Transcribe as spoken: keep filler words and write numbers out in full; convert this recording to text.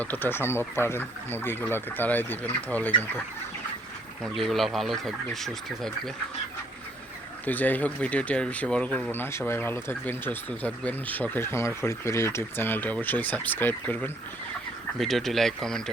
যতটা সম্ভব পারেন মুরগিগুলোকে তাড়াই দিবেন, তাহলে কিন্তু মুরগিগুলো ভালো থাকবে, সুস্থ থাকবে। তো যাই হোক, ভিডিওটি আর বেশি বড় করব না। সবাই ভালো থাকবেন, সুস্থ থাকবেন। শখের খামার ফরিদপুর ইউটিউব চ্যানেলটি অবশ্যই সাবস্ক্রাইব করবেন, ভিডিওটি লাইক, কমেন্ট।